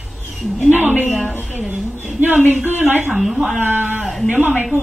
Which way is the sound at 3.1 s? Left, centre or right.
Centre.